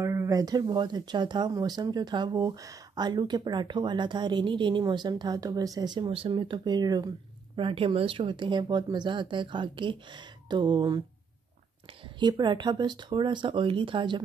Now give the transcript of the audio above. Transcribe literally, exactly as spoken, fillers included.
और वेदर बहुत अच्छा था, मौसम जो था वो आलू के पराठों वाला था, रेनी रेनी मौसम था। तो बस ऐसे मौसम में तो फिर पराठे मस्ट होते हैं, बहुत मज़ा आता है खा के। तो ये पराठा बस थोड़ा सा ऑयली था जब।